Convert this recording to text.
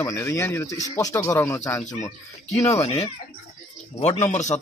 भनेर यहाँनिर चाहिँ स्पष्ट गराउन चाहन्छु म। किनभने वार्ड नम्बर